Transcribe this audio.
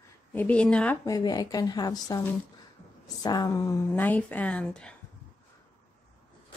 Maybe enough. Maybe I can have some knife and.